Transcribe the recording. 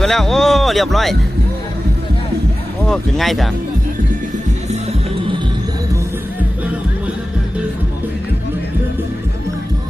ขึ้นแล้วโอ้เรียบร้อย โอ้ขึ้นง่ายจ้ะ